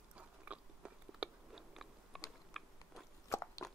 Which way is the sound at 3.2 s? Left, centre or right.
Left.